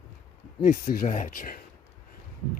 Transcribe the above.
Nic z tych rzeczy.